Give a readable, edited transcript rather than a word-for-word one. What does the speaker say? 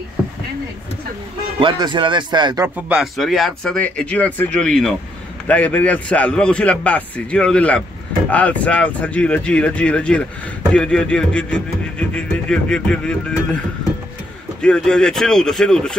Guarda se la testa è troppo basso, rialzate e gira il seggiolino. Dai, per rialzarlo, no, così l'abbassi, giralo di là. Alza, alza, gira, gira, gira, gira, gira, gira, gira, gira, gira, gira, gira, gira, gira, gira, gira, gira, seduto, seduto.